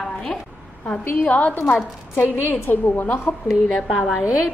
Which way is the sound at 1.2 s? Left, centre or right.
Left.